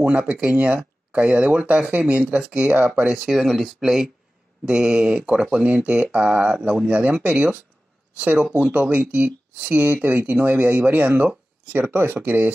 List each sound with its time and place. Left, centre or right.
0.0 s speech: centre
3.3 s speech: centre; by 12.5 s right